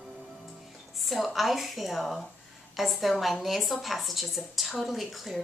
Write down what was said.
So I feel as though my nasal passages have totally cleared.